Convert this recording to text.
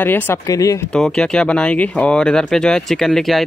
रही है सबके लिए, तो क्या क्या बनाएगी। और इधर पे जो है चिकन लेके आई।